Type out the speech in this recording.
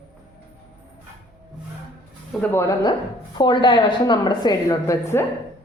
ഇതുപോലെ ഒന്ന് ഫോൾഡായ വശം നമ്മുടെ സൈഡിലോട്ട് വെച്ച്.